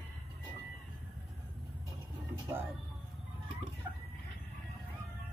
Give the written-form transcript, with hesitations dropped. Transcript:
5.